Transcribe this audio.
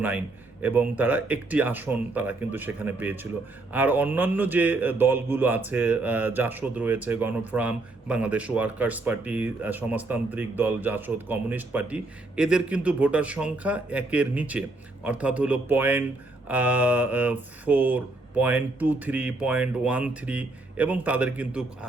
9 এবং তারা একটি আসন তারা কিন্তু সেখানে পেয়েছিল। আর অন্যান্য যে দলগুলো আছে, জাসদ রয়েছে, গণফোরাম, বাংলাদেশ ওয়ার্কার্স পার্টি, সমাজতান্ত্রিক দল জাসদ, কমিউনিস্ট পার্টি, এদের কিন্তু ভোটার সংখ্যা একের নিচে, অর্থাৎ হলো 0.4, 0.23, 0.13 এবং তাদের কিন্তু